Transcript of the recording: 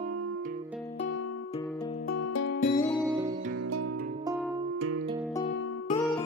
(no speech)